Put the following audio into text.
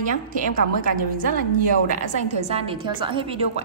Nhá. Thì em cảm ơn cả nhà mình rất là nhiều đã dành thời gian để theo dõi hết video của.